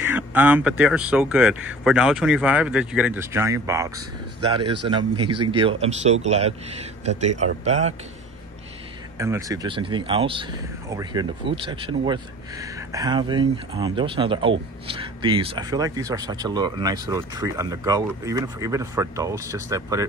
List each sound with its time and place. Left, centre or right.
0.0 s speech: centre; by 7.9 s right
9.2 s speech: centre